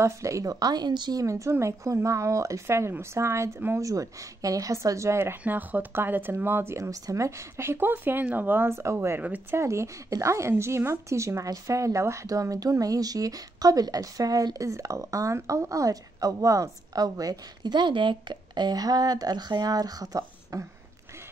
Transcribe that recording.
له ing من دون ما يكون معه الفعل المساعد موجود. يعني الحصة الجاية رح ناخد قاعدة الماضي المستمر، رح يكون في عندنا was أو were، وبالتالي ال ing ما بتيجي مع الفعل لوحده من دون ما يجي قبل الفعل is أو am أو are أو was أو were، لذلك هذا الخيار خطأ.